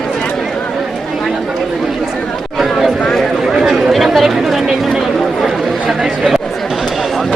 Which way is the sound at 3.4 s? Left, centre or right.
Centre.